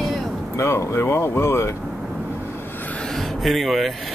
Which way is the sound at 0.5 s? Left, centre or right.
Left.